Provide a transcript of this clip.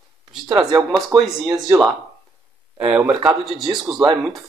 de trazer algumas coisinhas de lá. O mercado de discos lá é muito